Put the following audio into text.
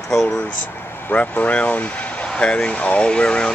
Holders, wrap around padding all the way around.